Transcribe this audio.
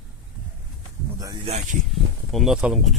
Bu da lidaki. Onu da atalım kutuya.